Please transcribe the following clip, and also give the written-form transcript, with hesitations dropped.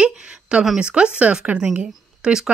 तो अब हम इसको सर्व कर देंगे। तो इसको।